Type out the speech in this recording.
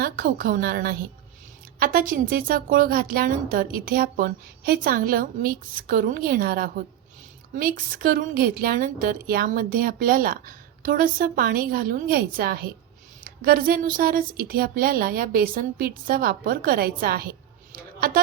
खवखवणार नाही. आता चिंचेचा कोळ घातल्यानंतर इथे आपण हे चांगलं मिक्स करून घेणार आहोत. मिक्स करून घेतल्यानंतर यामध्ये आपल्याला थोडंसं पाणी घालून घ्यायचं आहे. गरजेनुसारच इथे आपल्याला या बेसन पीठचा वापर करायचा आहे. आता.